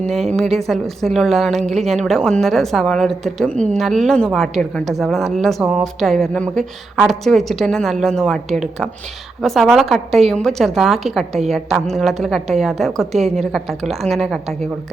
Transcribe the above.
Medium സൈസിലുള്ളതാണെങ്കിൽ ഞാനിവിടെ 1.5 സവാള എടുത്തിട്ട് നല്ലൊന്ന് വാട്ടിയെടുക്കണം കേട്ടോ. സവാള നല്ല സോഫ്റ്റായി വരണം. നമുക്ക് അടച്ച് വെച്ചിട്ട് തന്നെ നല്ലൊന്ന് വാട്ടിയെടുക്കാം. അപ്പോൾ സവാള കട്ട് ചെയ്യുമ്പോൾ ചെറുതാക്കി കട്ട് ചെയ്യുക കേട്ടോ. നീളത്തിൽ കട്ട് ചെയ്യാതെ കൊത്തി അരിഞ്ഞിട്ട് കട്ടാക്കില്ല, അങ്ങനെ കട്ടാക്കി കൊടുക്കുക.